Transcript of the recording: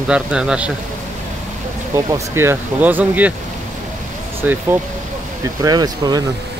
Стандартные наши фоповские лозунги. Цей ФОП, підприємець повинен.